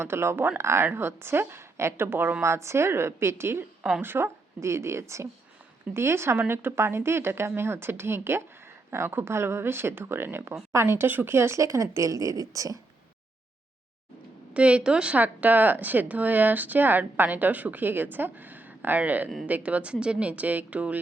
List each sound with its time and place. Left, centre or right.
0.0 s a woman's voice: right
2.4 s a woman's voice: right
4.6 s a woman's voice: right
11.3 s a woman's voice: right
14.5 s speech: centre
15.2 s speech: right